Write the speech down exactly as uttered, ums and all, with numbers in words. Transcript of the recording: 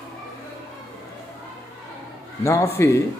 Nafi.